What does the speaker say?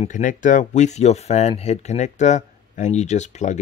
Connector with your fan head connector, and you just plug